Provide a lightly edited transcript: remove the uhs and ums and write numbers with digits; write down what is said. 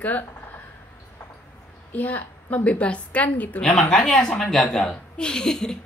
Ke ya membebaskan gitu Ya loh. Makanya sampean gagal.